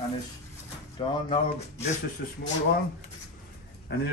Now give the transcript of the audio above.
And it's done now. This is the small one, and.